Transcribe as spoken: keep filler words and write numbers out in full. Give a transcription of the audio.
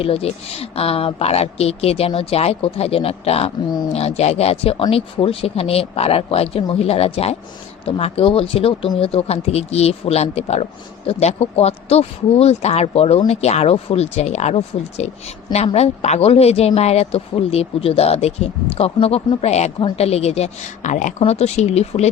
যে পাড়ার কে কে যেন যায়, কোথায় যেন একটা জায়গা আছে অনেক ফুল, সেখানে পাড়ার কয়েকজন মহিলারা যায়। তো মাকেও বলছিল তুমিও তো ওখান থেকে গিয়ে ফুল আনতে পারো। তো দেখো কত ফুল, তারপরেও নাকি আরও ফুল চাই, আরও ফুল চাই। মানে আমরা পাগল হয়ে যাই মায়ের এত ফুল দিয়ে পুজো দেওয়া দেখে। কখনো কখনো প্রায় এক ঘন্টা লেগে যায়। আর এখনও তো শিউলি ফুলের।